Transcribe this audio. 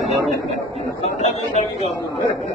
سمجھاں دا وی کم ہوندا۔